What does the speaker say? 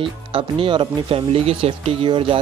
अपनी और अपनी फैमिली की सेफ्टी की ओर जा।